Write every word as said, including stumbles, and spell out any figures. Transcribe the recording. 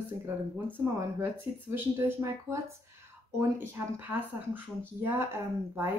Sind gerade im Wohnzimmer, man hört sie zwischendurch mal kurz. Und ich habe ein paar Sachen schon hier, ähm, weil